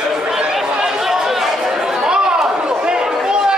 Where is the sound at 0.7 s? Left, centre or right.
Centre.